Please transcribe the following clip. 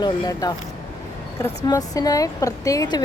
ഉണ്ട് കേട്ടോ. ക്രിസ്മസിനായി പ്രത്യേകിച്ച്.